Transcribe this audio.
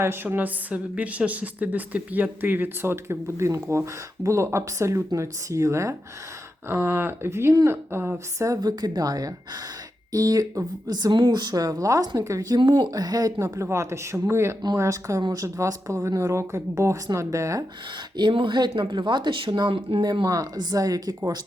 Що у нас більше 65% будинку було абсолютно ціле, він все викидає і змушує власників, йому геть наплювати, що ми мешкаємо вже 2,5 роки, Бог зна де, і йому геть наплювати, що нам нема за які кошти.